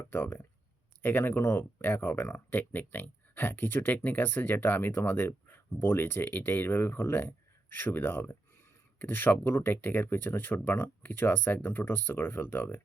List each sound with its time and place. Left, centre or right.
0.0 s speech: left